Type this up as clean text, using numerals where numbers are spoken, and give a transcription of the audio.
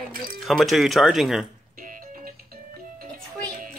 How much are you charging her? It's free.